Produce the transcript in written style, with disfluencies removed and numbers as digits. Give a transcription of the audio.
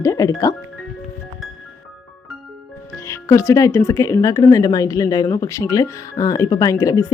എടുക്കാം. കുറച്ചുകൂടെ ഐറ്റംസൊക്കെ ഉണ്ടാക്കണമെന്ന് എന്റെ മൈൻഡിലുണ്ടായിരുന്നു. പക്ഷേങ്കിൽ ഇപ്പോൾ ഭയങ്കര ബിസി.